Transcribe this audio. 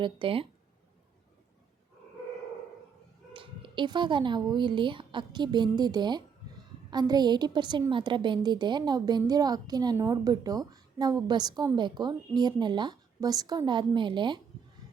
ಇರುತ್ತೆ. ಇವಾಗ ನಾವು ಇಲ್ಲಿ ಅಕ್ಕಿ ಬೆಂದಿದೆ, ಅಂದರೆ 80% ಮಾತ್ರ ಬೆಂದಿದೆ. ನಾವು ಬೆಂದಿರೋ ಅಕ್ಕಿನ ನೋಡಿಬಿಟ್ಟು ನಾವು ಬಸ್ಕೊಬೇಕು ನೀರನ್ನೆಲ್ಲ. ಬಸ್ಕೊಂಡಾದಮೇಲೆ.